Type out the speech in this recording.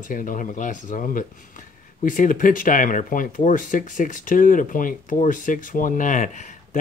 I don't have my glasses on, but we see the pitch diameter, 0.4662 to 0.4619.